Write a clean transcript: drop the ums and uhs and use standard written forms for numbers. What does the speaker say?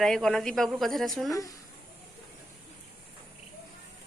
আগে গণদীপ বাবুর কথাটা শুনুন।